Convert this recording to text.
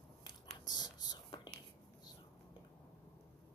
That's so pretty. So pretty.